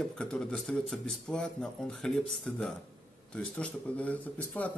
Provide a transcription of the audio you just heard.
Который достается бесплатно, он хлеб стыда. То есть то, что подается бесплатно,